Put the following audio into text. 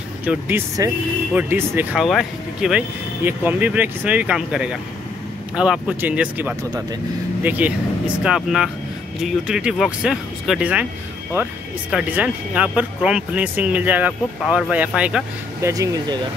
जो डिस्क है वो डिस्क लिखा हुआ है, क्योंकि भाई ये कॉम्बी ब्रेक इसमें भी काम करेगा। अब आपको चेंजेस की बात बताते हैं। देखिए इसका अपना जो यूटिलिटी बॉक्स है उसका डिज़ाइन और इसका डिज़ाइन, यहाँ पर क्रोम फिनिशिंग मिल जाएगा आपको, power bye FI का बैजिंग मिल जाएगा।